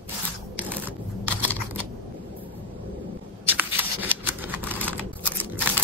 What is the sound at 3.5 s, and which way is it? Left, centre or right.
Shuffling cards, centre.